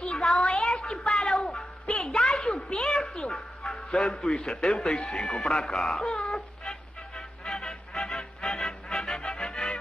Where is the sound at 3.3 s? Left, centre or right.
Centre.